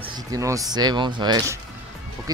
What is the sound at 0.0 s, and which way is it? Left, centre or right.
Speech, centre.